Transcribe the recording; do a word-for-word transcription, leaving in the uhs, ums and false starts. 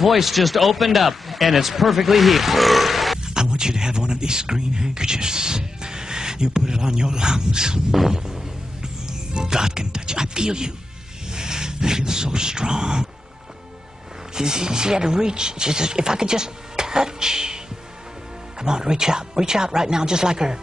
Voice just opened up, and it's perfectly healed. I want you to have one of these green handkerchiefs. You put it on your lungs. God can touch you. I feel you. I feel so strong. She, she, she had to reach. She says, if I could just touch. Come on, reach out. Reach out right now, just like her.